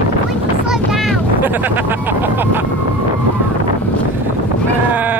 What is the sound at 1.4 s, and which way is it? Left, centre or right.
Speech, right.